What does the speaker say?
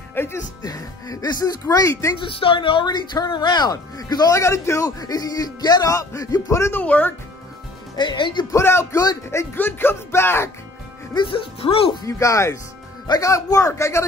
This is great. Things are starting to already turn around. Because all I got to do is you get up, you put in the work, and you put out good, and good comes back. And this is proof, you guys. I got work. I got a